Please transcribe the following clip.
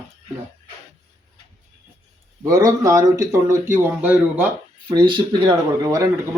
വെറും 499 രൂപ ഫ്രീ ഷിപ്പിങ്ങിലാണ് കൊടുക്കുന്നത്. ഒരെണ്ണം എടുക്കുമ്പോൾ.